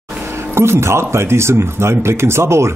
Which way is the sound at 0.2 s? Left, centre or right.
Right.